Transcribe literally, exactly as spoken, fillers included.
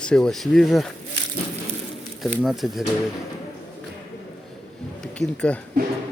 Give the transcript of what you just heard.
Сива свіжа, тринадцять гривень. Пекінка.